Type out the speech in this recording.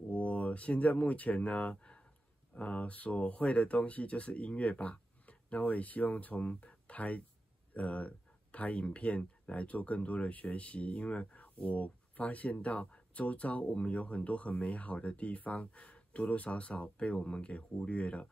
我现在目前呢，所会的东西就是音乐吧。那我也希望从拍影片来做更多的学习，因为我发现到周遭我们有很多很美好的地方，多多少少被我们给忽略了。